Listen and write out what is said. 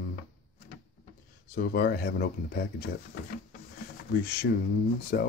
So far, I haven't opened the package yet, but we soon shall